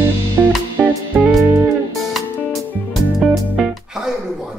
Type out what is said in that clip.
Hi everyone,